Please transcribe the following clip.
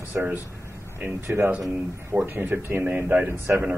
Officers. In 2014-15, they indicted 7 or